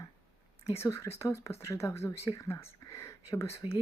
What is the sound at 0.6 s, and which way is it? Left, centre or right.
Speech, left.